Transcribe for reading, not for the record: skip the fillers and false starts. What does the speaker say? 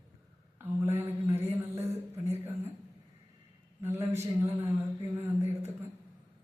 அவங்களாம் எனக்கு நிறைய நல்லது பண்ணியிருக்காங்க. நல்ல விஷயங்களை நான் எப்பயுமே வந்து எடுத்துப்பேன்.